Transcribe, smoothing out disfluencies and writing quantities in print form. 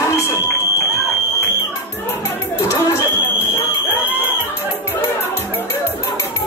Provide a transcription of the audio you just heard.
Dutuze.